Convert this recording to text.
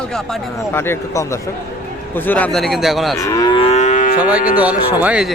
পাটি একটু কম দর্শক, প্রচুর আমদানি কিন্তু এখন আছে। সবাই কিন্তু অনেক সময় এই যে।